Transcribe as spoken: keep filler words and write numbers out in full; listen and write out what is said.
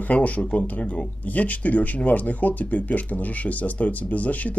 хорошую контр-игру. е четыре очень важный ход, теперь пешка на жэ шесть остается без защиты.